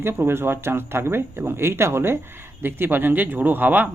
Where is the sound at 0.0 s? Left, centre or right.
Right.